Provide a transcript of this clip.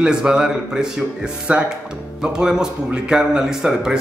Les va a dar el precio exacto. No podemos publicar una lista de precios.